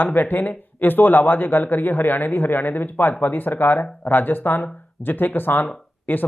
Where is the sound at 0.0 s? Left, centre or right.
Left.